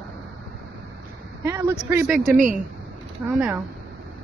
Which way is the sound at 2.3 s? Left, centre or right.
Right.